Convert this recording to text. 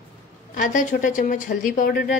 आधा छोटा चम्मच हल्दी पाउडर डालें।